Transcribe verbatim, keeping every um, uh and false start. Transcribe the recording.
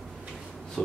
So.